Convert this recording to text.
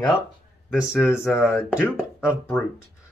Up, this is Duke of Brute.